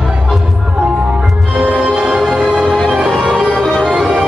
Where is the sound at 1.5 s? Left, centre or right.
Right.